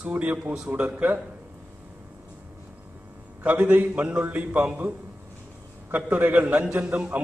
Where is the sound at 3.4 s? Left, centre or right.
Right.